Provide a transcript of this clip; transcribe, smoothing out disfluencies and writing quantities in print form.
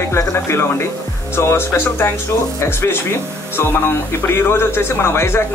లెక్కనే ఫీల్ అవ్వండి. So special thanks to XBHP. So మనం ఇప్పుడు ఈ రోజు వచ్చేసి మనం వైజాగ్.